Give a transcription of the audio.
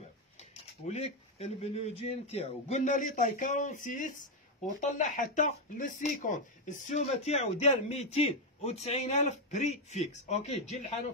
وليك ال bleu jean تاعو. قلنا les tailles 46 وطلع حتى ل 50. السومه تاعو دار 290 الف prix fixe. OK، تجي الحانوت.